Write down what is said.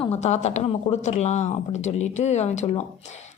அவங்க தாத்தாட்ட நம்ம கொடுத்துடலாம் அப்படின்னு சொல்லிட்டு அவன் சொல்லுவான்.